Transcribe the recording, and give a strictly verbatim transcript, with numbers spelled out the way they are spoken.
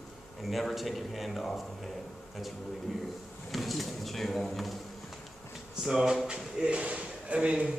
And never take your hand off the head. That's really weird. I can just I can show you that here. So, it, I mean.